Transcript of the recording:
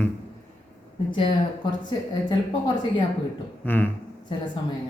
എന്നുവെച്ചാൽ കുറച്ച് ചിലപ്പോൾ കുറച്ച് ഗ്യാപ്പ് കിട്ടും ചില സമയങ്ങളിൽ.